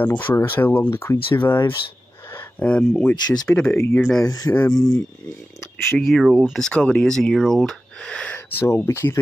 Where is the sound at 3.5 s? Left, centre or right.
Left.